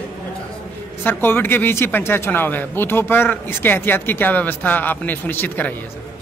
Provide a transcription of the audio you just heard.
50। Sir, Covid के बीच ही पंचायत चुनाव है, बूथों पर इसके एहतियात की क्या व्यवस्था आपने सुनिश्चित कराई है सर?